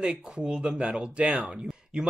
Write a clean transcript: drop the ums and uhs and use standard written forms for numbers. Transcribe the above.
They cool the metal down. You